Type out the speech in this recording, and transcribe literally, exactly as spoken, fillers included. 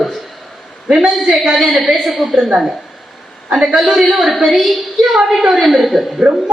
Women's டேக்காக என்னை பேச கூப்பிட்டு இருந்தாங்க. அந்த கல்லூரியில ஒரு பெரிய ஆடிட்டோரியம் இருக்கு. பிரம்மா.